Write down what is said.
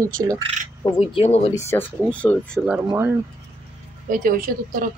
Повыделывались, сейчас кусают, все нормально. Эти вообще тут тараканы.